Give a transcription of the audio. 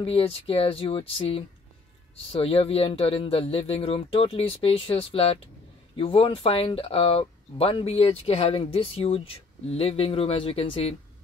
BHK, as you would see. So here we enter in the living room, totally spacious flat. You won't find a 1 BHK having this huge living room, as you can see.